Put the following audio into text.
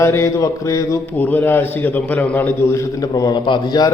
വക്രേതു പൂർവരാശിഗതം ഫലം എന്നാണ് ജ്യോതിഷത്തിന്റെ പ്രമാണം. അപ്പോൾ അതിചാര